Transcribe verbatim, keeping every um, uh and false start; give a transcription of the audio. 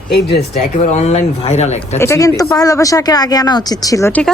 এই ড্রেসটা একেবারে অনলাইন ভাইরাল একটা। এটা কিন্তু পয়লা বৈশাখের আগে আনা উচিত ছিল, ঠিক।